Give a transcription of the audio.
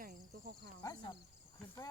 ตัวขาวๆ ไปสัตว์ ขึ้นไป